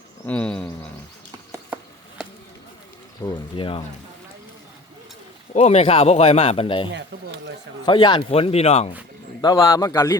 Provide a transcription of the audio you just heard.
พู้นพี่น้อง โอ้ แม่ค้าบ่ค่อยมาปานใด เขาย้านฝนพี่น้อง แต่ว่ามันก็ริน